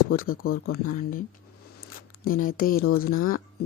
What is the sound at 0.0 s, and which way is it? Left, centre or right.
Speech, left.